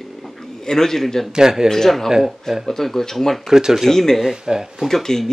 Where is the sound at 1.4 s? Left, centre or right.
Centre.